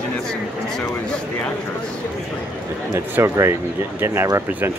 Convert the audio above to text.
And so is the actress. It's so great, and getting that representation.